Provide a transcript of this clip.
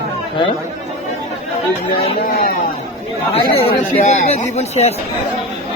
হ্যাঁ। জীবন শেষ।